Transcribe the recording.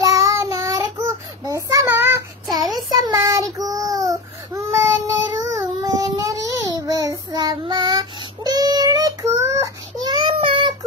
Naraku bersama cari samariku, meneru meneri bersama diriku yang.